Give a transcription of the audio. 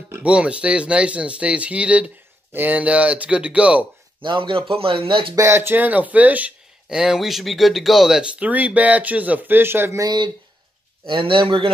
Boom, it stays nice and it stays heated, and it's good to go. Now I'm going to put my next batch in of fish, and we should be good to go. That's 3 batches of fish I've made, and then we're going to